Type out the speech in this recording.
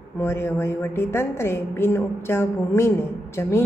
મૌર્ય વહીવટીતંત્રે બિનઉપજાઉ ભૂમિને જમીન.